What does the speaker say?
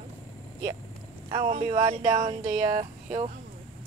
Yeah, I'm gonna be riding down the hill.